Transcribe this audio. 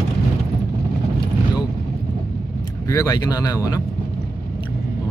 जो विवेक भाई के नाना है वो ना।